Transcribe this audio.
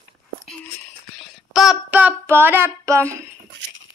Pa pa pa da pa.